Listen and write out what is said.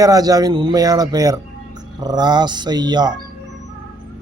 இளையராஜாவின் உண்மையான பெயர் ராசையா.